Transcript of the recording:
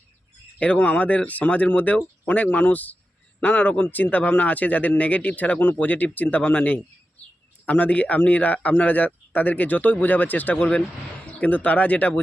এরকম আমাদের সমাজের মধ্যেও অনেক মানুষ নানা রকম চিন্তাভাবনা আছে, যাদের নেগেটিভ ছাড়া কোনো পজিটিভ চিন্তাভাবনা নেই। আপনারা তাদেরকে যতই বোঝাবার চেষ্টা করবেন, কিন্তু তারা যেটা।